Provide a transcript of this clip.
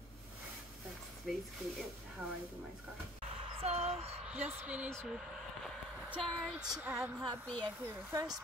That's basically it, how I do my scarf. So just finished with church. I'm happy, I feel refreshed.